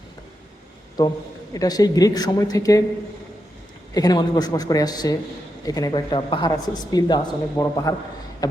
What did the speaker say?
তো এটা সেই গ্রিক সময় থেকে এখানে মানুষ বসবাস করে আসছে। এখানে কয়েকটা পাহাড় আছে, স্পিলদা আছে, অনেক বড় পাহাড়।